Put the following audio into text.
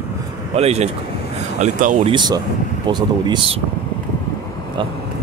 Olha aí, gente. Ali tá Ouriço, ó. Pousada Ouriço. Tá?